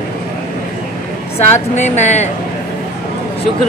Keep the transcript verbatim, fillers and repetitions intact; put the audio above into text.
साथ में मैं शुक्र।